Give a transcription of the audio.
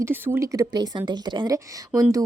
ಇದು ಸೂಲಿಗರ ಪ್ಲೇಸ್ ಅಂತ ಹೇಳ್ತಾರೆ. ಅಂದರೆ ಒಂದು.